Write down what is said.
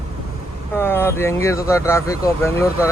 ಅದು ಹೆಂಗಿರ್ತದ ಟ್ರಾಫಿಕ್ಕು ಬೆಂಗಳೂರು ಥರ.